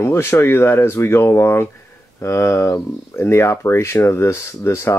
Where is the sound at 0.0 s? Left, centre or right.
Left.